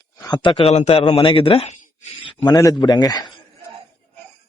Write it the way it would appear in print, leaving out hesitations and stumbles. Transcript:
ಹತ್ತಕ್ಕಾಗಲ್ಲ ಅಂತ ಯಾರು ಮನೆಗಿದ್ರೆ ಮನೇಲಿ ಇದ್ಬಿಡಿ ಹಂಗೆ.